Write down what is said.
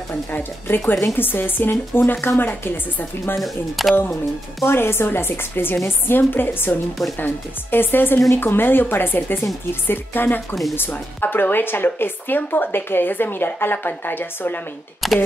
Pantalla. Recuerden que ustedes tienen una cámara que las está filmando en todo momento. Por eso las expresiones siempre son importantes. Este es el único medio para hacerte sentir cercana con el usuario. Aprovéchalo, es tiempo de que dejes de mirar a la pantalla solamente. Debes